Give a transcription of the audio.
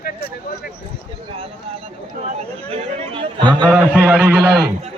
सुंदर अशी गाडी गेलाय.